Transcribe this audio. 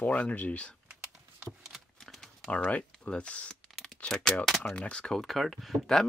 Four energies. All right, let's check out our next code card. That